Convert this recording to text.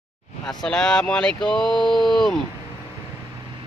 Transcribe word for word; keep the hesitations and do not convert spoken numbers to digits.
Assalamualaikum.